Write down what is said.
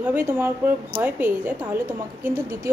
এভাবেই তোমার উপর ভয় পেয়ে যায়, তাহলে তোমাকে কিন্তু দ্বিতীয়।